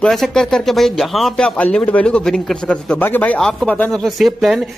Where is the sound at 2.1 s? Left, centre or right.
Centre.